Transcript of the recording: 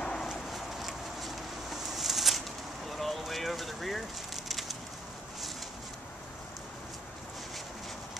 Pull it all the way over the rear.